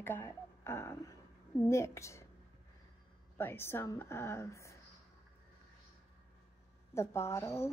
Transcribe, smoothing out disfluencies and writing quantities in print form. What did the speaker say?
I got nicked by some of the bottle.